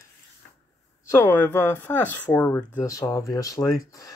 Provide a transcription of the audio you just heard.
So I've fast forwarded this, obviously.